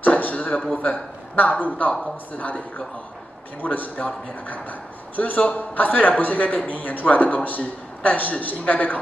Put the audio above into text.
诚实的这个部分纳入到公司它的一个评估的指标里面来看待。所以说，它虽然不是一个被明言出来的东西，但是是应该被考。